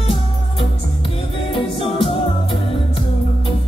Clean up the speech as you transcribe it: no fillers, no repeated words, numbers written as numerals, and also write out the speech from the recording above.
Living is so rough and tough.